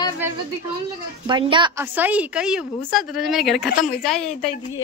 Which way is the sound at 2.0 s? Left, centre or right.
Centre.